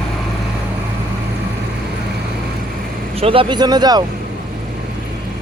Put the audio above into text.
সোজা পিছনে যাও।